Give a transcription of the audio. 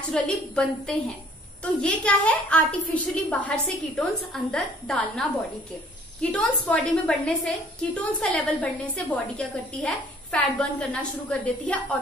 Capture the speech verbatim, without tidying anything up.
Naturally बनते हैं। तो ये क्या है, आर्टिफिशियली बाहर से कीटोन्स अंदर डालना बॉडी के। कीटोन्स बॉडी में बढ़ने से, कीटोन्स का लेवल बढ़ने से बॉडी क्या करती है, फैट बर्न करना शुरू कर देती है।